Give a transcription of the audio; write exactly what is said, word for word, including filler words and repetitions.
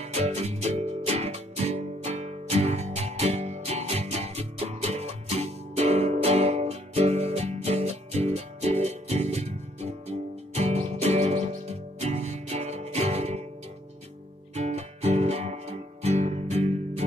(no speech)